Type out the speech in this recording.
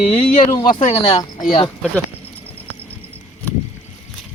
ఈ ఏడు వస్తాయి కానీ అయ్యా.